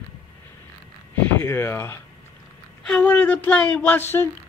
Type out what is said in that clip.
Yeah. I wanted to play, Watson.